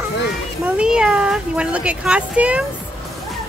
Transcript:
Malia, you want to look at costumes?